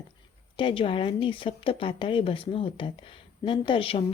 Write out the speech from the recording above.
त्या ज्वाळांनी सप्त पाताळे भस्म होतात. नंतर 100.